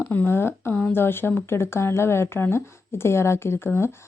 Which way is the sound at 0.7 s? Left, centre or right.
Centre.